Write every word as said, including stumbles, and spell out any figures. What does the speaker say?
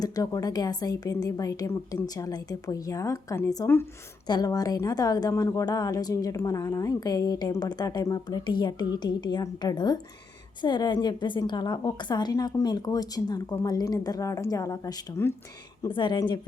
ఇంట్లో కూడా గ్యాస్ అయిపోయింది, బయటే ముట్టించాలి అయితే పొయ్య. కనీసం తెల్లవారైనా తాగుదామని కూడా ఆలోచించడు మా నాన్న. ఇంకా ఏ టైం పడితే ఆ టైం అప్పుడే tea tea tea tea అంటాడు. సరే అని చెప్పేసి ఇంకా అలా ఒకసారి నాకు మెలకువ వచ్చింది అనుకో, మళ్ళీ నిద్ర రావడం చాలా కష్టం. ఇంక సరే అని చెప్పి.